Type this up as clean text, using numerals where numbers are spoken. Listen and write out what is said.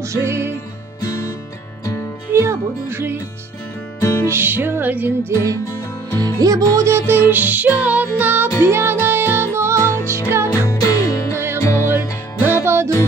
Жить, я буду жить еще один день, и будет еще одна пьяная ночь, как пыльная моль на подушке.